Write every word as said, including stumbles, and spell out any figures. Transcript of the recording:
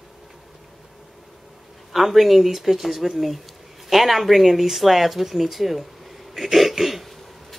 I'm bringing these pictures with me. And I'm bringing these slabs with me too.